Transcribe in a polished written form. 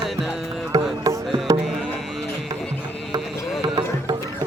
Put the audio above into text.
वत्सले.